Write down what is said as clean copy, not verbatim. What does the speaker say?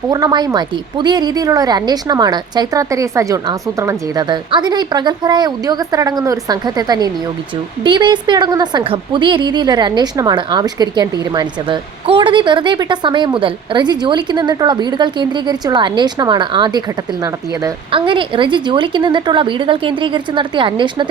പൂർണ്ണമായും മാറ്റി പുതിയ രീതിയിലുള്ള ഒരു അന്വേഷണമാണ് ചൈത്ര തെരേസ ജോൺ ആസൂത്രണം ചെയ്തത്. അതിനായി പ്രഗത്ഭരായ ഉദ്യോഗസ്ഥരടങ്ങുന്ന ഒരു സംഘത്തെ തന്നെ നിയോഗിച്ചു. ഡിവൈഎസ്പി അടങ്ങുന്ന സംഘം പുതിയ രീതിയിലൊരു അന്വേഷണമാണ് ആവിഷ്കരിക്കാൻ തീരുമാനിച്ചത്. കോടതി വെറുതെ വിട്ട സമയം മുതൽ റെജി ജോലിക്ക് നിന്നിട്ടുള്ള വീടുകൾ കേന്ദ്രീകരിച്ചുള്ള അന്വേഷണമാണ് ആദ്യഘട്ടത്തിൽ നടത്തിയത്. അങ്ങനെ റെജി ജോലിക്ക് നിന്നിട്ടുള്ള വീടുകൾ കേന്ദ്രീകരിച്ച് നടത്തിയ അന്വേഷണത്തിന്